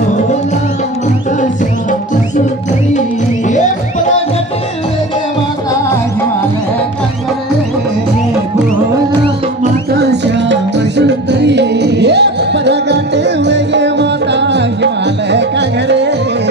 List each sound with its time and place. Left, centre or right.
1.4 s music: left
3.4 s music: left
9.9 s music: right